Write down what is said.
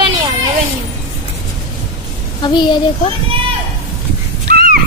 अभी ये देखो।